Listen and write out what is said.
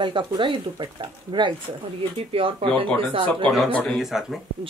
का पूरा ये दुपट्टा। Right sir. और ये भी प्योर कॉटन के साथ, सब कॉटन के साथ में।